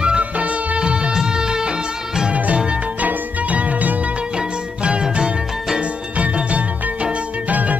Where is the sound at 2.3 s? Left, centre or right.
Right.